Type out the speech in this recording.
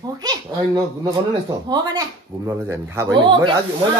हो के? नगर्नु न यस्तो। हो भने। घुम्नलाई चाहिँ थाहा भएन। मैले।